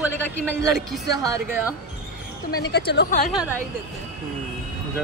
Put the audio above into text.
बोलेगा कि मैं लड़की से हार गया, तो मैंने कहा चलो हार हार ही देते हैं।